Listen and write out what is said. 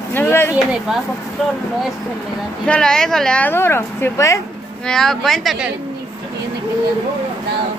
No tiene bajo, solo eso le da. Solo eso le da duro. Sí, pues, me he dado cuenta que... Tiene que le han dado.